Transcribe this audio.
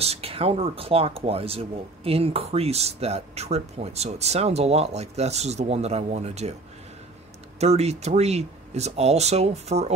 Counterclockwise, it will increase that trip point. So it sounds a lot like this is the one that I want to do. 33 is also for